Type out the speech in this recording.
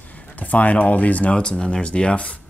to find all these notes, and then there's the F.